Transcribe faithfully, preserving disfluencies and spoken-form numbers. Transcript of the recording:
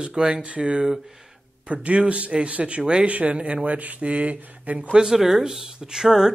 Going to produce a situation in which the inquisitors, the church,